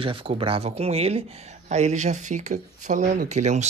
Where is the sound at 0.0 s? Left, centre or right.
Centre.